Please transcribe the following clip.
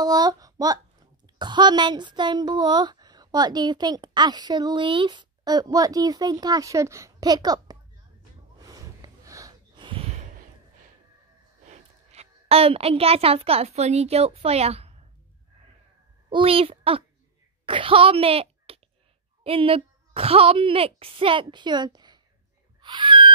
Below. What comments down below? What do you think I should leave? What do you think I should pick up? And guys, I've got a funny joke for you. Leave a comic in the comic section.